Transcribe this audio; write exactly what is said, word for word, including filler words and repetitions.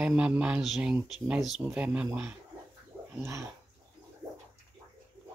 Vai mamar, gente. Mais um vai mamar. Olha lá.